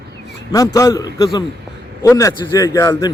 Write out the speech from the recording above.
Mən ta qızım o nəticəyə gəldim.